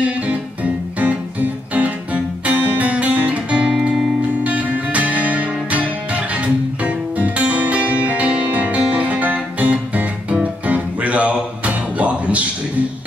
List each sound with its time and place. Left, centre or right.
0.9 s music: right